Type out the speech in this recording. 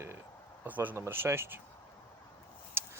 Otworze numer 6.